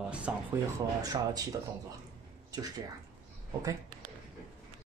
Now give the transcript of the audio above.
散灰和刷油漆的动作，就是这样。OK。